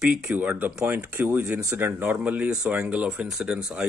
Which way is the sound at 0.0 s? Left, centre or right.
Centre.